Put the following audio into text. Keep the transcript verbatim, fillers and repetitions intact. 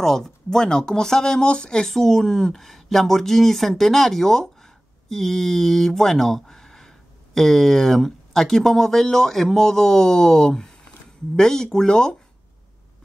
Rod. Bueno, como sabemos, es un Lamborghini Centenario. Y bueno, eh, aquí podemos verlo en modo vehículo.